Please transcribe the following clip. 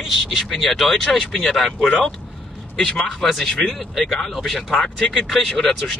Ich bin ja Deutscher, ich bin ja da im Urlaub. Ich mache, was ich will, egal ob ich ein Parkticket kriege oder zu schnell.